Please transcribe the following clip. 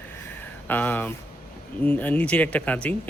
নিজের একটা কাজেই।